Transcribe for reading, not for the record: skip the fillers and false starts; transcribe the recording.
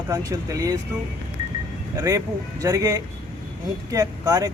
ఆకాంక్షలు తెలియజేస్తూ రేపు జరిగే ముఖ్య.